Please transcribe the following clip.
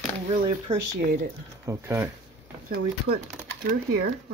I really appreciate it. Okay. So we put through here.